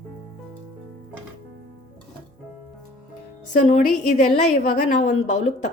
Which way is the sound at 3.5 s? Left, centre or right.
Left.